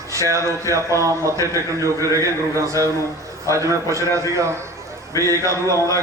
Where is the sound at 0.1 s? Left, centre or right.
Right.